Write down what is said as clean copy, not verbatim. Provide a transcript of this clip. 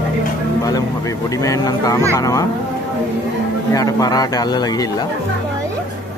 බලමු අපේ පොඩි මෑන් නම් තාම කනවා. එයාට පරාට අල්ලලා ගිහිල්ලා.